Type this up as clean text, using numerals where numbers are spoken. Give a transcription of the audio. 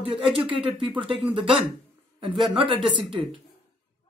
Educated people taking the gun, and we are not addressing to it.